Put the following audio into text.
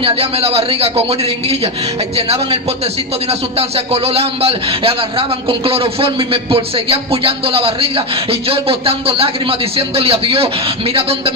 Apuñalearme la barriga con una jeringuilla, llenaban el potecito de una sustancia color ámbar, y agarraban con cloroformo y me seguían pullando la barriga, y yo botando lágrimas diciéndole a Dios: mira dónde